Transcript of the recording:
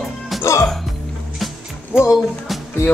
Ugh. Whoa.